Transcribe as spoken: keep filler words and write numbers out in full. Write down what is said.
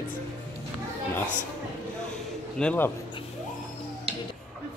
Nice. And they love it.